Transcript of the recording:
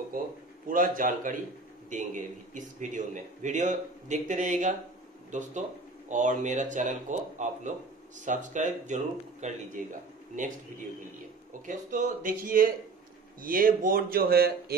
को पूरा जानकारी देंगे इस वीडियो में। वीडियो देखते रहिएगा दोस्तों, और मेरा चैनल को आप लोग सब्सक्राइब जरूर कर लीजिएगा नेक्स्ट वीडियो के लिए। ओके दोस्तों, देखिए ये बोर्ड जो है।